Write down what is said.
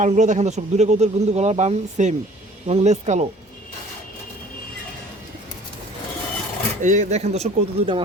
বানগুলো দেখেন দর্শক, দুটো কবুতর কিন্তু গলার বান সেম এবং লেস কালো। এই দেখেন দর্শক কবুতর দুইটা।